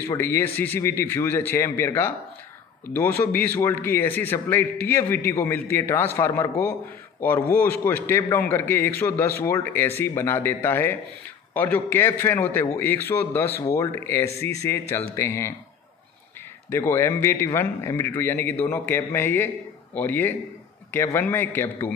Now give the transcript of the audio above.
ये CCVT fuse है 6 ampere का। 220 वोल्ट की AC supply TFVT को मिलती है, ट्रांसफार्मर को, और वो उसको स्टेप डाउन करके 110 वोल्ट AC बना देता है। और जो कैप फैन होते हैं वो 110 वोल्ट AC से चलते हैं। देखो MVT 1 MVT 2, यानी कि दोनों कैप में है ये, और ये कैप 1 में कैप 2।